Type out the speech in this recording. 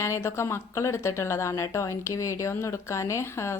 ഞാനിതൊക്കെ മക്കളെടുത്തിട്ടുള്ളതാണ് കേട്ടോ. എനിക്ക് വീഡിയോ ഒന്നും എടുക്കാൻ